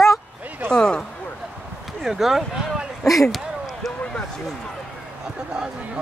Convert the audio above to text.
Yeah, girl. Don't worry about you.